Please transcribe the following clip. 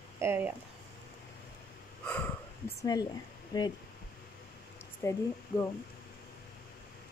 يلا بسم الله، ready steady go.